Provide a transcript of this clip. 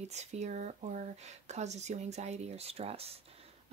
Fear or causes you anxiety or stress.